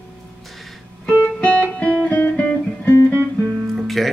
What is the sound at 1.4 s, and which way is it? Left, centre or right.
Music, left.